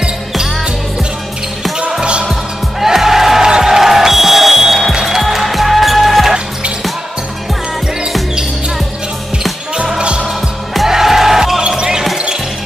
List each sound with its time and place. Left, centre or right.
1.9 s music: right
2.8 s music: centre
9.9 s music: right
10.9 s music: centre
11.6 s basketball bounce: right